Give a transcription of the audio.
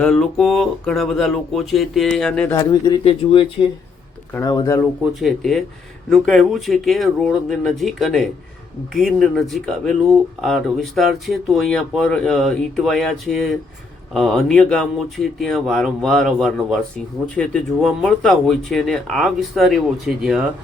લોકો, ઘણા બધા લોકો છે તે આને ધાર્મિક રીતે જુએ છે. ઘણા બધા લોકો છે તેનું કહેવું છે કે રોડને નજીક અને ગીરને નજીક આવેલું આ વિસ્તાર છે, તો અહીંયા પર ઈંટવાયા છે, અન્ય ગામો છે, ત્યાં વારંવાર અવારનવાર સિંહો છે તે જોવા મળતા હોય છે અને આ વિસ્તાર એવો છે જ્યાં.